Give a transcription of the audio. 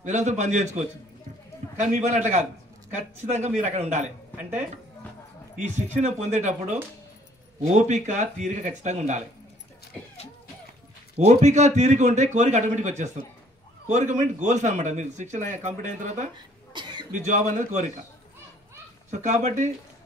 వీళ్ళంతా పని చేయించుకోవచ్చు. కానీ మీ పని అట్లా కాదు, ఖచ్చితంగా మీరు అక్కడ ఉండాలి. అంటే ఈ శిక్షణ పొందేటప్పుడు ఓపిక తీరిక ఖచ్చితంగా ఉండాలి. ఓపిక తీరిక ఉంటే కోరిక ఆటోమేటిక్ వచ్చేస్తుంది. కోరిక మీన్స్ గోల్స్ అనమాట. మీరు శిక్షణ కంప్లీట్ అయిన తర్వాత మీ జాబ్ అనేది కోరిక. సో కాబట్టి.